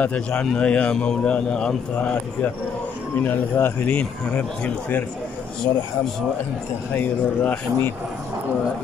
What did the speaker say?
تجعلنا يا مولانا عن طاعتك من الغافلين. رب اغفر وارحمه وأنت خير الراحمين.